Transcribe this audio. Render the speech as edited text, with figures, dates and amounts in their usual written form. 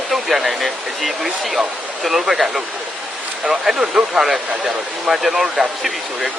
တုံ့ပြန်နိုင်တဲ့အရည်အသွေးရှိအောင်ကျွန်တော်တို့ဘက်ကလုပ်ထားတယ်။အဲ့တော့အဲ့လိုလုပ်ထားတဲ့အခါကျတော့ဒီမှာကျွန်တော်တို့ဒါဖြစ်ပြီဆိုတဲ့